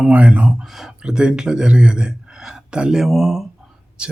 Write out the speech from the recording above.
రామాయణం ప్రతి ఇంట్లో జరిగేదే. తల్లి ఏమో.